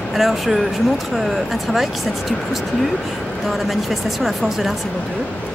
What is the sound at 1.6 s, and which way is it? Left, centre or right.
Speech, centre.